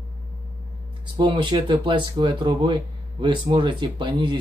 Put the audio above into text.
С помощью этой пластиковой трубы вы сможете понизить